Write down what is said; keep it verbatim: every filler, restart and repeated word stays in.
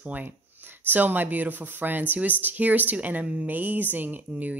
Point. So, my beautiful friends, who is here's to an amazing new